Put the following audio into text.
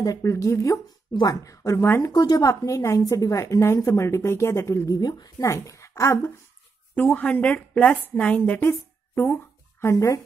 That will give you 1, और 1 को जब आपने 9 से डिवाइड, 9 से मल्टीप्लाई किया, that will give you 9। अब 200 plus 9 that is 200।